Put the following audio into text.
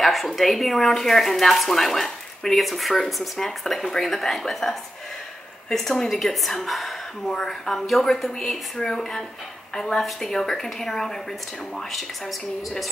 Actual day being around here, and that's when I went. We need to get some fruit and some snacks that I can bring in the bag with us. I still need to get some more yogurt that we ate through, and I left the yogurt container out. I rinsed it and washed it because I was going to use it as